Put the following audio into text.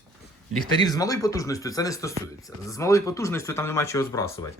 Ліхтарів з малою потужністю це не стосується. З малою потужністю там немає чого збрасувати.